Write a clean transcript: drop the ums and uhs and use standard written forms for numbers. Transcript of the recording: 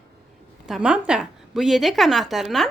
Tamam da bu yedek anahtarın.